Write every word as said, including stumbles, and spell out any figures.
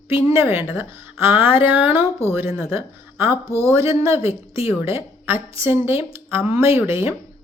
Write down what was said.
പിന്നെ വേണ്ടത് ആരാണോ പോരുന്നത് ആ പോരുന്ന വ്യക്തിയുടെ അച്ഛന്റെയും അമ്മയുടെയും.